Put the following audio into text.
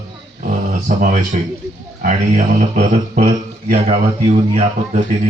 समावेश होईल आणि आम्हाला परत परत या गावात येऊन या पद्धतीने.